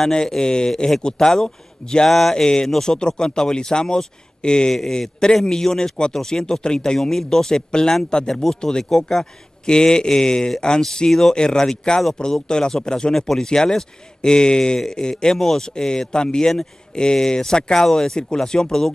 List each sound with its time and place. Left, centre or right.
0.1 s a man's voice: centre